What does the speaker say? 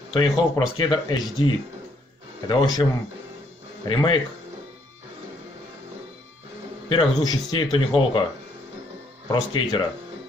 Tony Hawk Pro Skater HD. Это, в общем, ремейк первых двух частей Тони Хоука Pro Skater.